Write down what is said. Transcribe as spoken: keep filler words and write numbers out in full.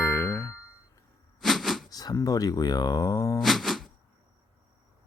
삼 벌이고요.